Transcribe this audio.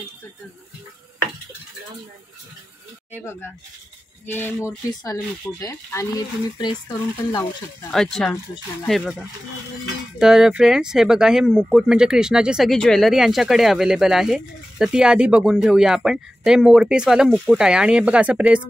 हे बघा, हे मोरपीस वाले मुकुट आहे आणि हे तुम्ही प्रेस करून पण लावू शकता बाळकृष्णाला. हे बघा, तर फ्रेंड्स, हे बघा, हे मुकुट म्हणजे कृष्णाची सगळी ज्वेलरी यांच्याकडे अवेलेबल आहे. तर ती आधी बघून घेऊया आपण. तर हे मोरपीसवालं मुकुट आहे आणि हे बघा, असं प्रेस.